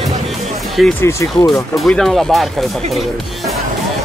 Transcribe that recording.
Sì, sicuro. Guidano la barca le tartarughe.